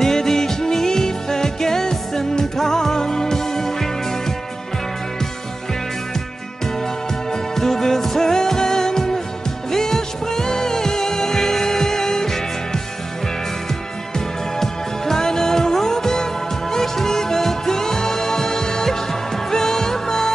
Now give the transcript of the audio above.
Der dich nie vergessen kann. Du wirst hören, wie er spricht. Kleine Ruby, ich liebe dich für immer.